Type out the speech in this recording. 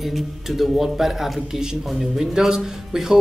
Into the WordPad application on your Windows. We hope